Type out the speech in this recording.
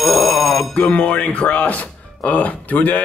Oh, good morning, Cross. Today